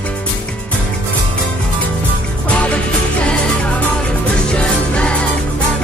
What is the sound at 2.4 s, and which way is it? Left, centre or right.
Music, left.